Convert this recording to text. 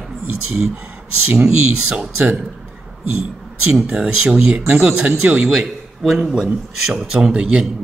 以及行义守正，以进德修业，能够成就一位温文守中的彦。